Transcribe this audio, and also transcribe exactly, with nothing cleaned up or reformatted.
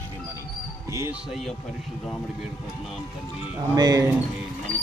చేయమని యేసయ్య పరిశుద్ధ నామమున వేడుకుంటున్నాను తండ్రి. ఆమేన్. ఆమేన్. మన.